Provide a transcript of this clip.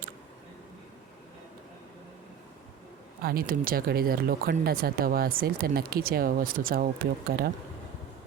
आणि तुमच्याकडे जर लोखंडाचा तवा असेल तर नक्कीच या वस्तूचा उपयोग करा.